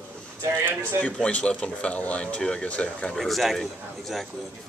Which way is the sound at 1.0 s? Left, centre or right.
Left.